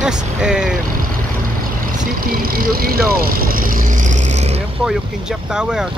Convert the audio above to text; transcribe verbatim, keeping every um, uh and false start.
S M City Iloilo. Ayan po yung Kinjap Tower.